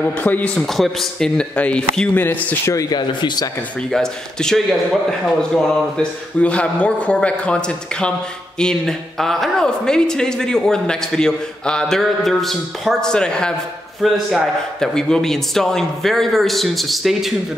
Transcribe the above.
I will play you some clips in a few minutes to show you guys, or a few seconds for you guys, to show you guys what the hell is going on with this. We will have more Corvette content to come in, I don't know if maybe today's video or the next video. There are some parts that I have for this guy that we will be installing very, very soon, so stay tuned for